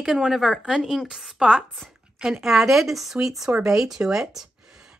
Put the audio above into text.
Taken one of our uninked spots and added Sweet Sorbet to it.